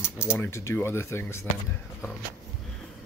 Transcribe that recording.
Wanting to do other things than